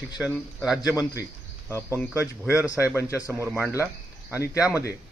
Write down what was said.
शिक्षण राज्यमंत्री पंकज भोयर साहेबांच्या समोर मांडला आणि त्यामध्ये.